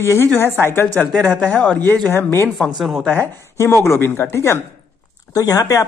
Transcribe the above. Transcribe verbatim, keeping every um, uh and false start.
यही जो है साइकिल चलते रहता है और ये जो है मेन फंक्शन होता है हीमोग्लोबिन का, ठीक है। तो यहाँ पे आप।